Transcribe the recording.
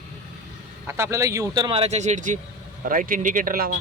आता आपल्याला युटर्न मारायचा आहे शेठजी. राईट इंडिकेटर लावा.